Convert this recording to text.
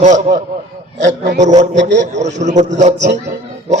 1 নম্বর word থেকে আমরা শুরু করতে যাচ্ছি। তো।